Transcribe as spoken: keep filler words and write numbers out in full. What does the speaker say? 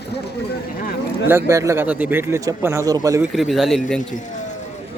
लक bad लक, आता ते भेटले. छप्पन हजार रुपयाला विक्री बी झालेली त्यांची.